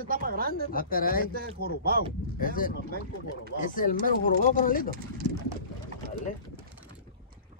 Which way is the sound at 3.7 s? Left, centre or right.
Left.